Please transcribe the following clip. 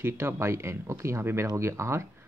theta by n. Okay, यहाँ पे मेरा हो गया आर।